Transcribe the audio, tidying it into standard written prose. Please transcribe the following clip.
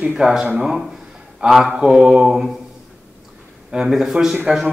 Кажано, ако метафорички кажано.